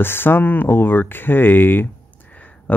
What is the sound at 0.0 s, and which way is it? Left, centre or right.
Speech, left.